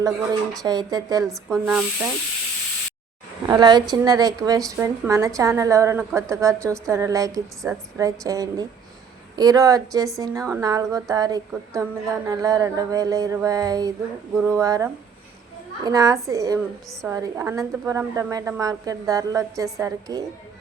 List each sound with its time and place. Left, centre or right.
0.6 s a woman's voice: centre
1.3 s speech: centre
3.4 s a woman's voice: centre